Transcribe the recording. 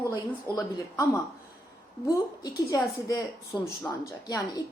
Olayınız olabilir ama bu iki celsede sonuçlanacak. Yani ilk